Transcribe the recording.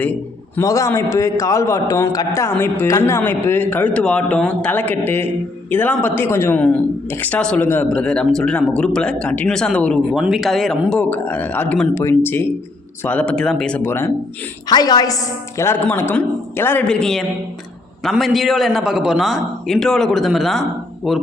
முக அமைப்பு, கால் வாட்டம், கட்டை அமைப்பு, கண் அமைப்பு, கழுத்து வாட்டம், தலைக்கட்டு, இதெல்லாம் பற்றி கொஞ்சம் எக்ஸ்ட்ரா சொல்லுங்கள் பிரதர் அப்படின்னு சொல்லிட்டு நம்ம குரூப்பில் கண்டினியூஸாக அந்த ஒரு ஒன் வீக்காகவே ரொம்ப ஆர்குமெண்ட் போயிருந்துச்சு. ஸோ அதை பற்றி தான் பேச போகிறேன். ஹாய் காய்ஸ், எல்லாருக்கும் வணக்கம். எல்லோரும் எப்படி இருக்கீங்க? நம்ம இந்த வீடியோவில் என்ன பார்க்க போகிறோம்னா, இன்ட்ரோவில் கொடுத்த மாதிரி தான் ஒரு.